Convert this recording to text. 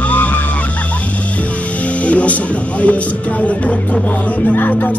Ei osata ajoissa käydä nukkumaan, että alkaaks.